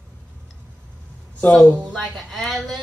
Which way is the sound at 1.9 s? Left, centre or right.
Centre.